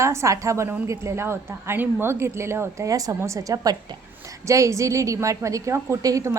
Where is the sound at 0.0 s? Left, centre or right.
Right.